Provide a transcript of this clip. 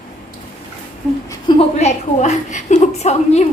มุกแหลกหัว มุกสองยิ้ม